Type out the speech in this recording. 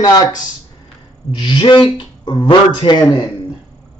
Canucks, Jake Virtanen.